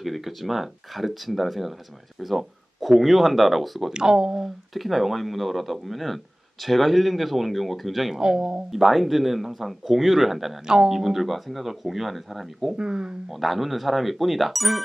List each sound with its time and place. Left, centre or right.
0.0 s speech: centre
3.9 s speech: centre
4.7 s speech: centre
8.2 s speech: centre
8.7 s speech: centre
10.7 s speech: centre
11.0 s speech: centre
12.7 s speech: right
13.3 s speech: centre